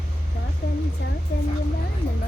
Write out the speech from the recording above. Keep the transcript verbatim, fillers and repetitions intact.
Chó chân chó chân.